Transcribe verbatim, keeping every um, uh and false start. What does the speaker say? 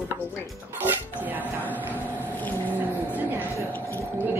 这个味道。加大。嗯，三点是五。